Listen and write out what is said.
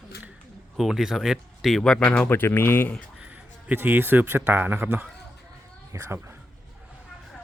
พูกวันตี้ 21 ตี้วัดบ้านเฮาก็จะมีพิธีสืบชะตานะครับเนาะ นี่ครับ